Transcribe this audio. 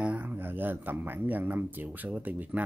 Rồi tầm khoảng gần 5 triệu so với tiền Việt Nam.